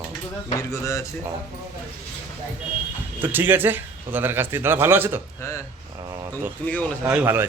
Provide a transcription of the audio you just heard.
মিরগোদা আছে। তো ঠিক আছে, তো দাদার কাছ থেকে, দাদা ভালো আছে তো? হ্যাঁ। তো তুমি কেমন আছো? আমি ভালো আছি।